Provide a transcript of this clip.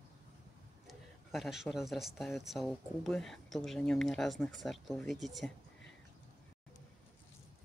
Хорошо разрастаются аукубы. Тоже они у меня разных сортов, видите.